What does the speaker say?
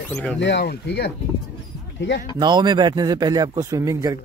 ले आओ, ठीक है, ठीक है। नाव में बैठने से पहले आपको स्विमिंग जैकेट।